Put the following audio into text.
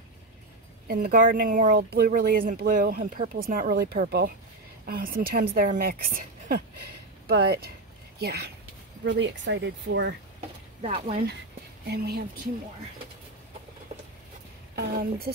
In the gardening world, blue really isn't blue and purple's not really purple. Sometimes they're a mix. But yeah, really excited for that one. And we have two more. This